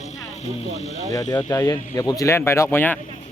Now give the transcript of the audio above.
เดี๋ยวใจเย็น เดี๋ยวผมสิแล่นไปดอกบ่ยะ